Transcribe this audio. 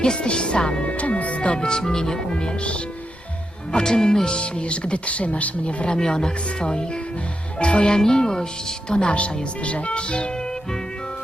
Jesteś sam, czemu zdobyć mnie nie umiesz? O czym myślisz, gdy trzymasz mnie w ramionach swoich? Twoja miłość to nasza jest rzecz.